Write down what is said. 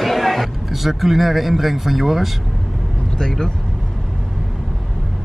Dit is de culinaire inbreng van Joris. Wat betekent dat?